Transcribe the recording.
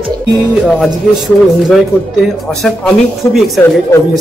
আজকে show enjoy করতে আসা, আমি খুবই এক্সাইটেড।